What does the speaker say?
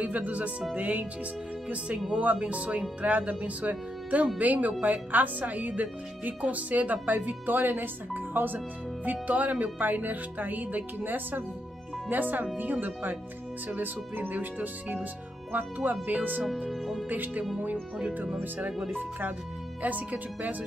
Livra dos acidentes, que o Senhor abençoe a entrada, abençoe também, meu Pai, a saída e conceda, Pai, vitória nessa causa, vitória, meu Pai, nesta ida, que nessa vinda, Pai, o Senhor vai surpreender os teus filhos com a tua bênção, com o testemunho, onde o teu nome será glorificado. É assim que eu te peço.